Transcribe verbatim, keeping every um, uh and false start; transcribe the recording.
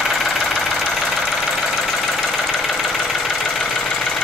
(no speech)